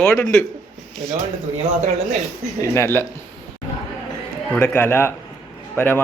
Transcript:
ഒരുപാടുണ്ട്. ഒരുപാട് തുണികൾ മാത്രമേ ഉള്ളെന്നേ. പിന്നെ അല്ല, ഇവിടെ കലാപരമായ.